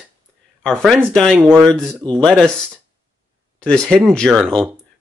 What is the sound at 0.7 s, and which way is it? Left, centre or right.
Speech, centre.